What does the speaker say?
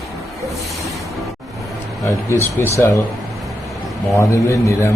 আজকে স্পেশাল মহাদেবের নিরামিষ।